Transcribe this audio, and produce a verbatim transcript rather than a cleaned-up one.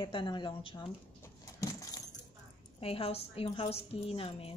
Ito ng Longchamp. May house, yung house key namin.